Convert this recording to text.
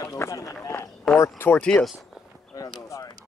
Or tortillas.